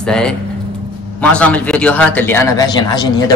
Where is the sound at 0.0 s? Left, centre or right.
Centre.